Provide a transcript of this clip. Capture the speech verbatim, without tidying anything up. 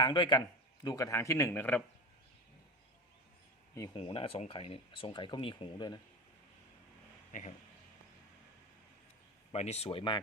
างด้วยกัน ดูกระถางที่หนึ่งนะครับ มีหูนะอสงไขยเนี่ยอสงไขยก็มีหูด้วยนะ นะครับ ใบนี้สวยมาก